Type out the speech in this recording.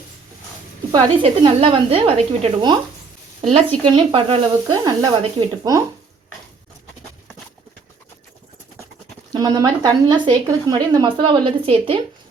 இப்போ அதையும் சேர்த்து நல்லா வந்து வதக்கி விட்டுடுவோம். எல்லா சிக்கன்லேயும் படுற அளவுக்கு நல்லா வதக்கி விட்டுப்போம். நம்ம அந்த மாதிரி தண்ணிலாம் சேர்க்கறதுக்கு முன்னாடி இந்த மசாலா எல்லாத்தையும் சேர்த்து